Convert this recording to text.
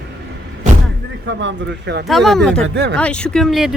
Şimdilik tamamdır Ülker Hanım. Bir yere Tamam mıdır? değmedi, değil mi? Ay şu gömleği.